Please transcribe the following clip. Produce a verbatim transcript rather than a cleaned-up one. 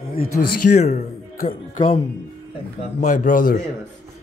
It was here. C- come, my brother.